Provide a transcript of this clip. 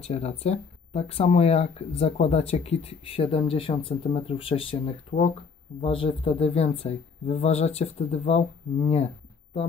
Rację. Tak samo jak zakładacie kit 70 cm3 tłok, waży wtedy więcej. Wyważacie wtedy wał? Nie. Tam.